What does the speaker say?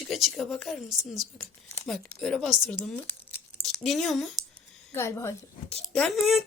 Çıka çıka bakar mısınız bakın. Bak böyle bastırdım mı? Kilitleniyor mu? Galiba hayır. Kilitlenmiyor.